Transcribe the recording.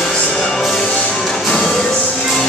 Salvation is here.